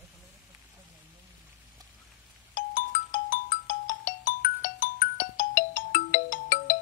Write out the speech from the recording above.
(no speech)